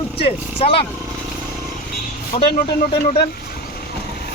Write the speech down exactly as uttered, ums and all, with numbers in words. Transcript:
হচ্ছে, চালান, ওঠেন ওঠেন ওঠেন ওঠেন।